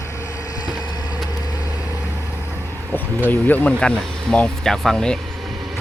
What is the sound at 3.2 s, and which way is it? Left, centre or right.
Speech, left.